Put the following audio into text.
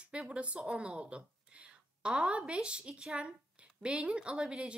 ve burası 10 oldu. A 5 iken B'nin alabileceği